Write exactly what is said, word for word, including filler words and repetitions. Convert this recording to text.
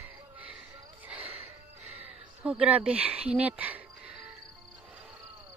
Oh, grabe. Init.